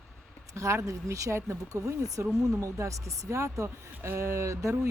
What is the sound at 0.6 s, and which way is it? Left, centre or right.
Speech, right.